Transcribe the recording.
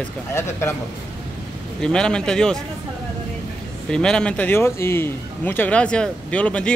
Allá te esperamos. Primeramente Dios. Primeramente Dios y muchas gracias. Dios los bendiga.